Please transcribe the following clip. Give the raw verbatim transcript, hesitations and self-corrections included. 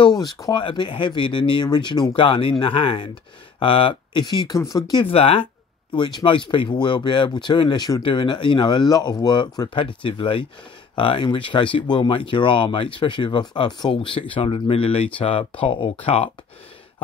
Feels quite a bit heavier than the original gun in the hand. Uh, if you can forgive that, which most people will be able to, unless you're doing, you know, a lot of work repetitively, uh, in which case it will make your arm ache, especially with a, a full six hundred milliliter pot or cup.